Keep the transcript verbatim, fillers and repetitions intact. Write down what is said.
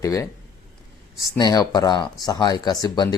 ಇವೆ. ಸ್ನೇಹಪರ ಸಹಾಯಕ ಸಿಬ್ಬಂದಿ.